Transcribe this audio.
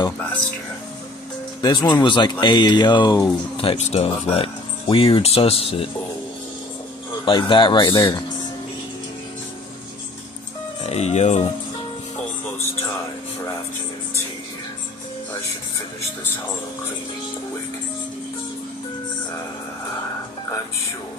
Master. This one was like AO type stuff, like weird sus shit. Like that right there. Hey yo. Almost time for afternoon tea. I should finish this hollow cleaning quick. I'm sure.